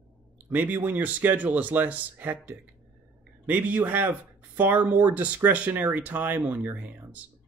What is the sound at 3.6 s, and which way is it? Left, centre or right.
Speech, centre.